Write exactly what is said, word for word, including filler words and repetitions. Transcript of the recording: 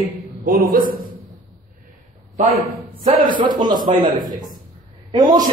Hollow viscus. طيب سبب ال somatic قلنا spinal reflex. Emotion.